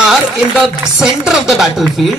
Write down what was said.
Are in the center of the battlefield.